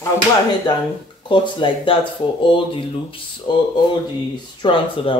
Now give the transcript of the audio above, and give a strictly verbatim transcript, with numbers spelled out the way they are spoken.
I'll go ahead and cut like that for all the loops, all, all the strands that I